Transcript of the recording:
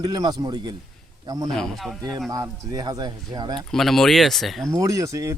দিলে মাছ মৰি গেল, এমন অবস্থা, যে মাছ যে হাজার হাজারে। মানে মৰিয়ে আছে। মৰি আছে।